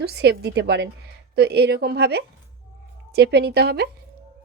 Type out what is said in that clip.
Shape দিতে পারেন। তো এরকমভাবে চেপে নিতে হবে।